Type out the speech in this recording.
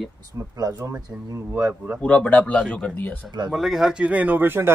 इसमें प्लाजो में चेंजिंग हुआ है, पूरा पूरा बड़ा प्लाजो कर दिया सर। मतलब कि हर चीज में इनोवेशन।